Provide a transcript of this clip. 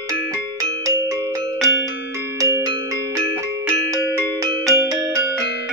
(no speech)